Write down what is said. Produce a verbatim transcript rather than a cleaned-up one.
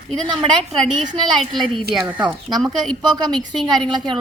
ഇത് നമ്മുടെ ട്രഡീഷണൽ ആയിട്ടുള്ള രീതിയാണ് കേട്ടോ. നമുക്ക് ഇപ്പോൾ ഒക്കെ മിക്സിയും കാര്യങ്ങളൊക്കെ.